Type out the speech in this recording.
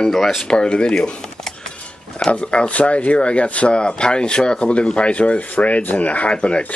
The last part of the video. Outside here I got potting soil, a couple different potting soils, Fred's and the Hyponex.